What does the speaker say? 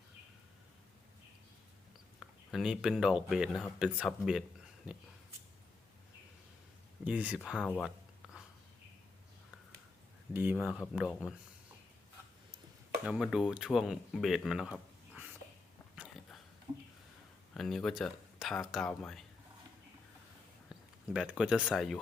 อันนี้เป็นดอกเบสนะครับ เป็น sub bass นี่25 วัตต์ ดีมากครับดอกมัน แล้วมาดูช่วงเบสมันนะครับ อันนี้ก็จะทากาวใหม่ แบตก็จะใส่อยู่